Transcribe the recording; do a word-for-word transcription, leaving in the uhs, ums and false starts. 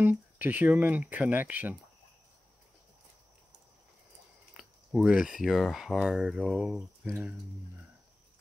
To human connection. With your heart open.